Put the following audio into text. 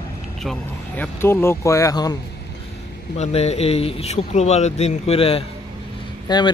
চলো, এত লোক হয় এখন, মানে এই শুক্রবারের দিন করে।